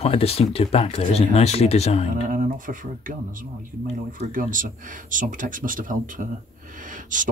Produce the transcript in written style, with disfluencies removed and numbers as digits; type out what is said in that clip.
Quite a distinctive back there, isn't it? Nicely designed. And an offer for a gun as well. You can mail away for a gun, so Sombtex must have held stock.